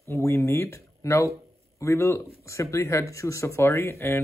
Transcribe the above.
we need. Now we will simply head to Safari and